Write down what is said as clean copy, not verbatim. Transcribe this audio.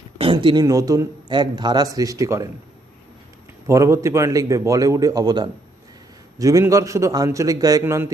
তিনি নতুন এক ধারা সৃষ্টি করেন। পরবর্তী পয়েন্ট লিখবে বলিউডে অবদান। জুবিন গর্গ শুধু আঞ্চলিক গায়ক নন,